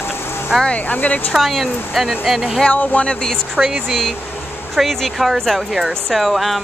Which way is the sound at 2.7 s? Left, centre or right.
Left.